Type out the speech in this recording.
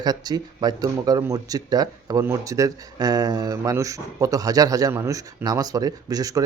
দেখাচ্ছি বাইতুল মোকাররম মসজিদটা এবং মসজিদের মানুষ কত হাজার হাজার মানুষ নামাজ পড়ে, বিশেষ করে।